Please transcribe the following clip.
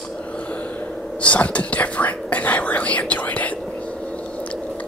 Something different, and I really enjoyed it.